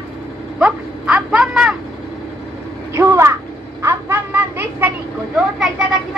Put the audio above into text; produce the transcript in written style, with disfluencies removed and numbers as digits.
僕、アンパンマン。今日はアンパンマン列車にご乗車いただきま